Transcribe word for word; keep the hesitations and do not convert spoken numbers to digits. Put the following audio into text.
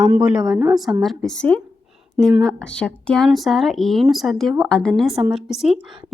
ತಾಂಬೂಲವನ್ನು ಸಮರ್ಪಿಸಿ. ನಿಮ್ಮ ಶಕ್ತಿಯಾನುಸಾರ ಏನು ಸಾಧ್ಯವೋ ಅದನ್ನೇ ಸಮರ್ಪಿಸಿ.